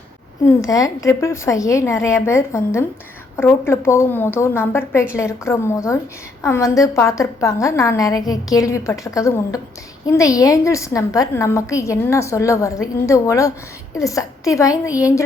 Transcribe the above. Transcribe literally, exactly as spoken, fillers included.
இந்த ட்ரிபிள் ஃபைவே நிறையா பேர் வந்து ரோட்டில் போகும்போதோ நம்பர் பிளேட்டில் இருக்கிற போதோ வந்து பார்த்துருப்பாங்க. நான் நிறைய கேள்விப்பட்டிருக்கிறது உண்டு. இந்த ஏஞ்சல்ஸ் நம்பர் நமக்கு என்ன சொல்ல வருது? இந்த உலக இது சக்தி வாய்ந்த ஏஞ்சல்.